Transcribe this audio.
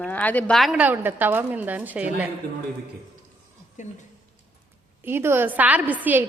ಅದೇ ಬಾಂಗ್ಡಾ ಉಂಡ ತವಾ ಮಿಂದ ಶೈಲ. ಚೆನ್ನಾಗಿರುತ್ತೆ ನೋಡಿ ಇದಕ್ಕೆ. ಇದು ಸಾರು ಬಿಸಿ.